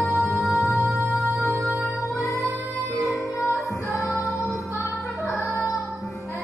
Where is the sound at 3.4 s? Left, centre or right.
Centre.